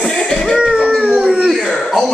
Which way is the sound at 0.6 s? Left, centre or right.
Centre.